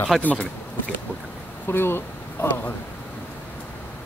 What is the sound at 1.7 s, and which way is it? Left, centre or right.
Speech, left.